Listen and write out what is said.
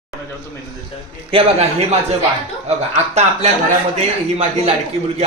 हे बघा, हे माझं बाळ. बघा, आता आपल्या घरामध्ये ही माझी लाडकी मुलगी.